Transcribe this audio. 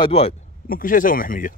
وايد وايد، ممكن شيء يسوي محمية.